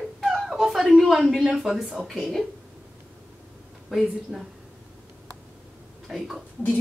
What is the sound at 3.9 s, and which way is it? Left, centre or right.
Speech, centre.